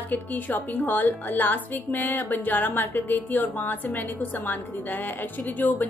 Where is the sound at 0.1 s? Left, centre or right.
Left.